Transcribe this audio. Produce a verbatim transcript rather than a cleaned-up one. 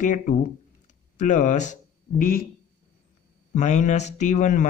K two plus D minus T one.